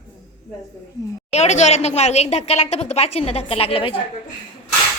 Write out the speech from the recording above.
एवढं जोरात नको मारू, एक धक्का लागतो फक्त, पाचशेंना धक्का लागला पाहिजे.